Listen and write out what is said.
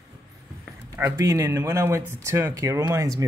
I've been in, when I went to Turkey, it reminds me